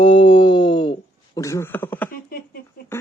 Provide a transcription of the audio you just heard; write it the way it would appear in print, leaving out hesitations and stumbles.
ওরে বাবা।